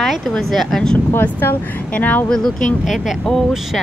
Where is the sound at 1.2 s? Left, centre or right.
Left.